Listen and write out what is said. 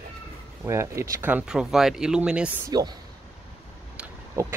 where it can provide illumination.